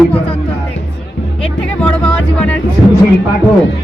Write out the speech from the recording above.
75 দেখছি। এর থেকে বড় পাওয়া জীবন আর কিছু। সুশীল পাঠক।